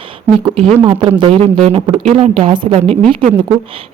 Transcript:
మీకు ఏ మాత్రం ధైర్యం లేనప్పుడు ఇలాంటి ఆశలన్నీ మీకెందుకు?